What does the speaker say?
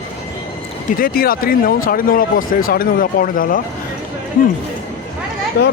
तिथे ती रात्री 9, 9:30ला पोचते, 9:30ला, 9:45ला. तर.